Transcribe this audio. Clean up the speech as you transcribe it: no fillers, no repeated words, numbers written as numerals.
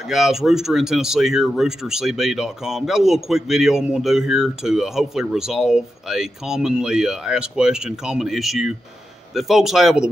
Guys, Rooster in Tennessee here, roostercb.com. Got a little quick video I'm going to do here to hopefully resolve a commonly asked question, common issue that folks have with a